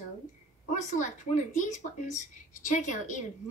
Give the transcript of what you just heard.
Or select one of these buttons to check out even